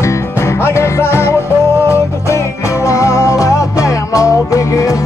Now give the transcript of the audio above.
I guess I was born to sing you are. Well, damn, all drinking.